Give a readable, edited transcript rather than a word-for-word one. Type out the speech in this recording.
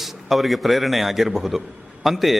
ಅವರಿಗೆ ಪ್ರೇರಣೆಯಾಗಿರಬಹುದು. ಅಂತೆಯೇ.